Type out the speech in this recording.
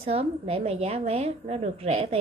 Sớm để mà giá vé nó được rẻ tiền.